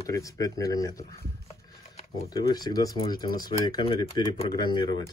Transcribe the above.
35 миллиметров. Вот, и вы всегда сможете на своей камере перепрограммировать.